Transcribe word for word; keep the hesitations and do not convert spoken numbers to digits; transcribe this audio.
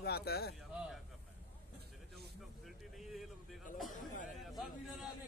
बात है। क्या करना है, लेकिन जब उसका फैसिलिटी नहीं है ये लोग देगा तो सब इधर आके।